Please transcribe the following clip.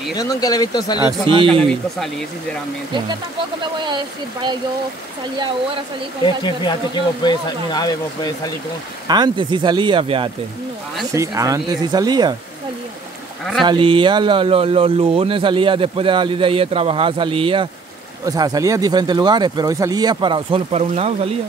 Yo nunca le he visto salir. Así. Nunca la he visto salir, sinceramente. Es que tampoco me voy a decir, vaya, yo salí ahora, salí con tal Es que fíjate que vos puedes salir, mira, vos puedes salir con... Antes sí salía, fíjate. No. Antes sí, antes sí salía. Salía. Salía los lunes, salía después de salir de ahí de trabajar, salía. O sea, salía a diferentes lugares, pero hoy salía solo para un lado salía.